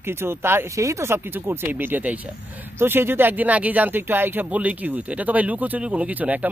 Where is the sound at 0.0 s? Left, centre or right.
Right.